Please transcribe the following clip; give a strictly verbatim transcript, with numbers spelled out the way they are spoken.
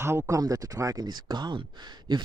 How come that the dragon is gone? If